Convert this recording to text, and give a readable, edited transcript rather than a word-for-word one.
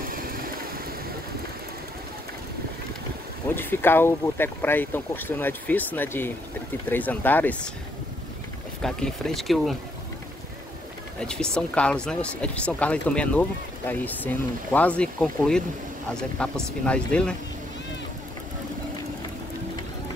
Onde ficar o Boteco Praia, estão construindo um edifício, né, de 33 andares. Vai ficar aqui em frente que o edifício São Carlos, né? O edifício São Carlos aí também é novo, tá aí sendo quase concluído as etapas finais dele, né?